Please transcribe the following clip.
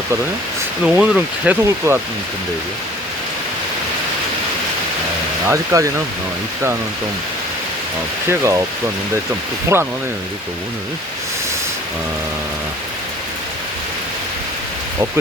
거든요. 근데 오늘은 계속 올 것 같은데 이게. 아직까지는 익산은 좀 피해가 없었는데 좀 불안하네요. 이렇게 오늘.